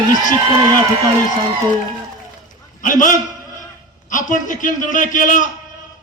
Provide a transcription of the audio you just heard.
निश्चितपणे या ठिकाणी सांगतो. आणि मग आपण देखील निर्णय केला.